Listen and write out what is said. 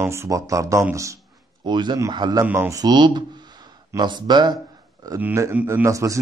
Mansubatlardandır. O yüzden mahallen mansub, nasbesi.